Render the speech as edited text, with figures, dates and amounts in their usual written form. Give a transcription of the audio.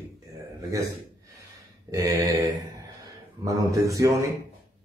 Ragazzi, manutenzioni.